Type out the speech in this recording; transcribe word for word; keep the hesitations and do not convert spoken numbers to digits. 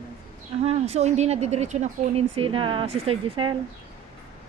Ah, so hindi na didiretso na kunin sila Sister Giselle.